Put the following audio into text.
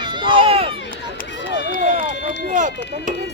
Что? Ребята, там.